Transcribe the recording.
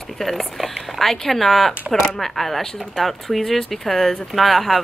Because I cannot put on my eyelashes without tweezers, because if not I'll have